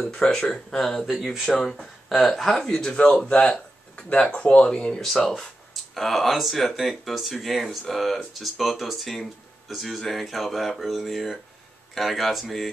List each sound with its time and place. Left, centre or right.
0.1 s speech: centre
5.0 s speech: centre